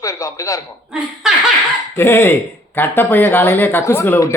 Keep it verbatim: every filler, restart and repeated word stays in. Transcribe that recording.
போயிருக்கும், அப்படிதான் இருக்கும். டேய், கட்ட பையன் காலையிலே கக்கூஸ்குள்ள விட்ட.